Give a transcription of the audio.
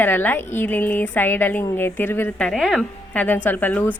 ಇಲ್ಲಿ ಸೈಡಲ್ಲಿ ಹಿಂಗೆ ತಿರುವಿರ್ತಾರೆ, ಅದನ್ನು ಸ್ವಲ್ಪ ಲೂಸ್.